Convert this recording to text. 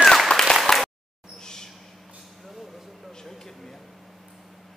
שקט מיד.